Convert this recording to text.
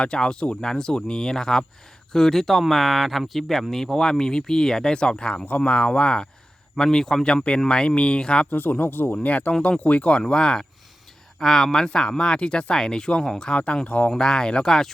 เราจะเอาสูตรนั้นสูตรนี้นะครับ คือที่ต้องมาทำคลิปแบบนี้ เพราะว่ามีพี่ๆได้สอบถามเข้ามาว่า มันมีความจำเป็นไหมมีครับ0060เนี่ยต้องคุยก่อนว่า มันสามารถที่จะใส่ในช่วงของข้าวตั้งท้องได้ แล้วก็